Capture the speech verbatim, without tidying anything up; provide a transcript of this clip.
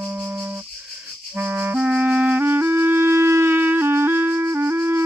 (no speech)